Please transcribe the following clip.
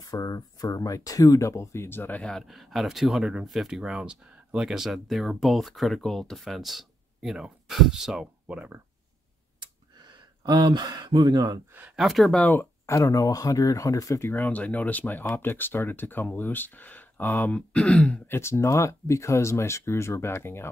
For my two double feeds that I had out of 250 rounds. Like I said, they were both critical defense, so whatever. Moving on. After about, I don't know, 100, 150 rounds, I noticed my optics started to come loose. It's not because my screws were backing out.